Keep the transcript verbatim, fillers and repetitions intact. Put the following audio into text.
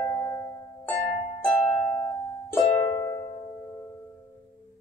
(no speech)